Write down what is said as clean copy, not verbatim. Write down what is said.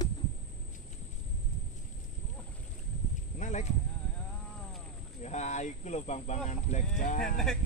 Kena lek. Ya, iku lho bang-bangan black bass.